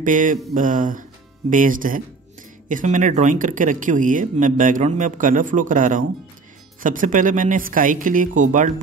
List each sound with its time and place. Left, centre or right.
0.0 s speech: right